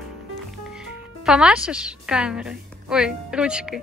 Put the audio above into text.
Помашешь камерой? Ой, ручкой.